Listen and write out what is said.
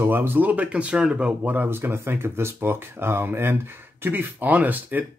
So I was a little bit concerned about what I was going to think of this book. And to be honest, it